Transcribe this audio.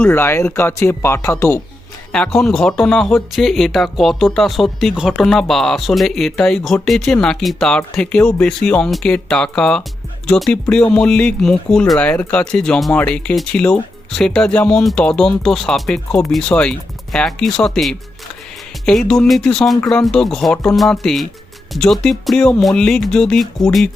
রায়ের কাছে পাঠাতো। এখন ঘটনা হচ্ছে, এটা কতটা সত্যি ঘটনা বা আসলে এটাই ঘটেছে নাকি তার থেকেও বেশি অঙ্কের টাকা জ্যোতিপ্রিয় মল্লিক মুকুল রায়ের কাছে জমা রেখেছিল, সেটা যেমন তদন্ত সাপেক্ষ বিষয়, একই সাথে এই দুর্নীতি সংক্রান্ত ঘটনাতে জ্যোতিপ্রিয় মল্লিক যদি 20